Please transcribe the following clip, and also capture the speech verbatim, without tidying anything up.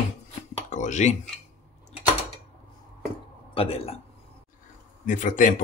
Così. Padella. Nel frattempo.